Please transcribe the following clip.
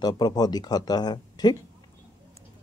प्रभाव दिखाता है, ठीक।